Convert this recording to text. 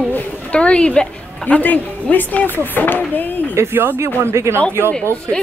3. You think we stand for 4 days? If you all get one big enough, you all both could